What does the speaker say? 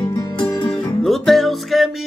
No Deus que me